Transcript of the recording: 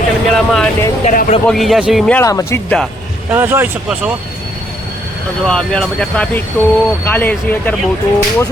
મેળામાં અને અત્યારે આપણે પહોંચી ગયા છીએ મેળામાં સીધા. તમે જોઈ શકો છો. તો જો આ મેળામાં અત્યારે ટ્રાફિક તો કાલે છે, અત્યારે બહુ તો ઓછું.